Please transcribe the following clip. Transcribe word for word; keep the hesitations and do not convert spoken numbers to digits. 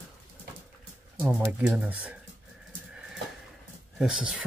Oh my goodness. This is